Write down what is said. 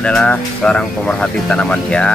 Adalah seorang pemerhati tanaman hias.